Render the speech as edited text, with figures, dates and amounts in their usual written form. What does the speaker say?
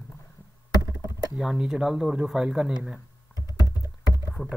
यहाँ नीचे डाल दो और जो फाइल का नेम है फुटर।